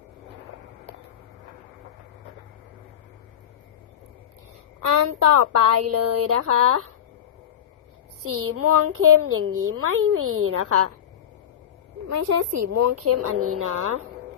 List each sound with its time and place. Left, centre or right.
4.8 s speech: right
8.2 s speech: right
12.0 s speech: right